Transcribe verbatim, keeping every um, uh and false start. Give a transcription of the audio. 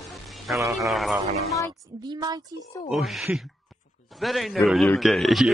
Hello, hello, hello, hello. Might, the mighty sword. That ain't no Bro, you okay?